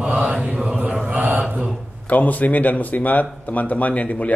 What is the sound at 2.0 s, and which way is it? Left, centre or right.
Speech, left.